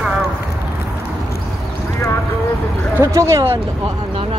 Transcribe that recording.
저쪽에 나나.